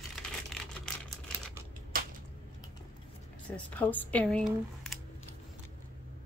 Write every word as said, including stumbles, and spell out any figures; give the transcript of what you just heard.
It says post airing.